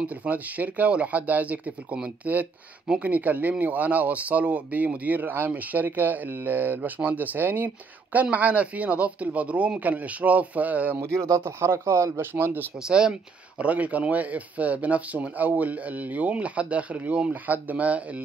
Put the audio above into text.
تليفونات الشركة، ولو حد عايز يكتب في الكومنتات ممكن يكلمني وأنا أوصله بمدير عام الشركة الباشمهندس هاني. وكان معانا في نظافة البدروم كان الاشراف مدير إدارة الحركة الباشمهندس حسام. الراجل كان واقف بنفسه من أول اليوم لحد آخر اليوم لحد ما.